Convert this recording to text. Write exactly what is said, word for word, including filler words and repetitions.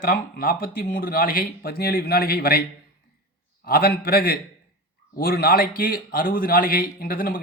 நாற்பத்தி மூன்று நாளிகை பதினேழு வினாளிகை வரை. அதன் பிறகு ஒரு நாளைக்கு அறுபது நாளிகை என்றது நமக்கு.